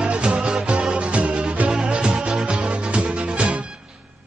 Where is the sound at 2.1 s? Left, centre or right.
Centre.